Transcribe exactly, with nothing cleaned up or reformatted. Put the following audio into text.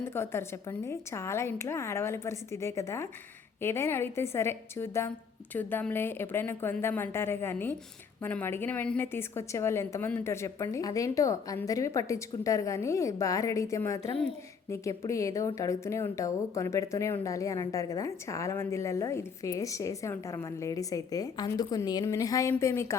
ఎందుకు అవుతారు చెప్పండి? చాలా ఇంట్లో ఆడవాళ్ళ పరిస్థితి ఇదే కదా. ఏదైనా అడిగితే సరే చూద్దాం చూద్దాంలే ఎప్పుడైనా కొందాం అంటారే కానీ మనం అడిగిన వెంటనే తీసుకొచ్చే వాళ్ళు ఎంతమంది ఉంటారు చెప్పండి? అదేంటో అందరివి పట్టించుకుంటారు కానీ భార్య అడిగితే మాత్రం నీకెప్పుడు ఏదో ఒకటి అడుగుతూనే ఉంటావు, కొనిపెడుతూనే ఉండాలి అని అంటారు కదా. చాలా మంది ఇళ్ళల్లో ఇది ఫేస్ చేసే ఉంటారు మన లేడీస్ అయితే. అందుకు నేను మినహాయింపేమీ.